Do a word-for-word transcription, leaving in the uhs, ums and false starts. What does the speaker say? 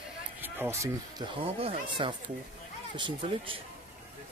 Just passing the harbour at Southpool Fishing Village.